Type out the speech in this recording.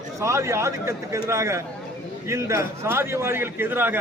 சாதி ஆதிக்கத்துக்கு எதிராக, இந்த சாதியவாதிகளுக்கு எதிராக.